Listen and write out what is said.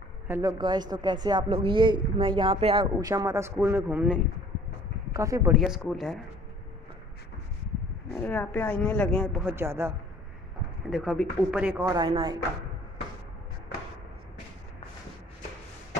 Hello guys, तो कैसे आप लोग। ये मैं यहाँ पे आया उषा माता स्कूल में घूमने, काफ़ी बढ़िया स्कूल है। यहाँ पे आईने लगे हैं बहुत ज़्यादा। देखो अभी ऊपर एक और आईना आएगा।